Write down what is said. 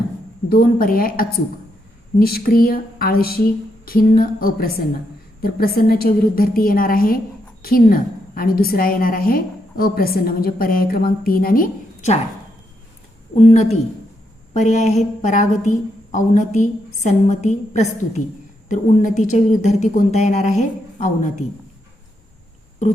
दोन पर्याय अचूक. निष्क्रिय, आळशी, खिन्न, अप्रसन्न. तर प्रसन्नच्या विरुद्धार्थी येणार आहे खिन्न आणि दुसरा येणार आहे अप्रसन्न, म्हणजे पर्याय क्रमांक 3 आणि 4. उन्नती, पर्याय आहेत परागती, अवनती, सन्मती, प्रस्तुती. तर उन्नतीच्या विरुद्धार्थी कोणता येणार आहे? अवनती.